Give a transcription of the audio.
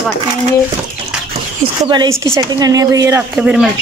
लगाते हैं ये इसको, पहले इसकी सेटिंग करनी है, फिर ये रख के फिर मिलते।